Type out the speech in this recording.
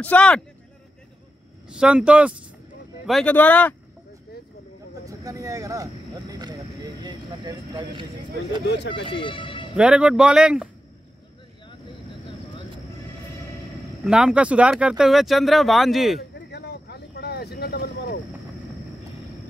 Shot संतोष भाई के द्वारा। छक्का नहीं आएगा ना, रन नहीं मिलेगा। ये इतना दो छक्का चाहिए। Very good bowling. नाम का सुधार करते हुए चंद्रभान जी। खाली पड़ा है, सिंगल डबल मारो।